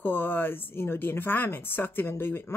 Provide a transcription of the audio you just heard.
Because, you know, the environment sucks even though you make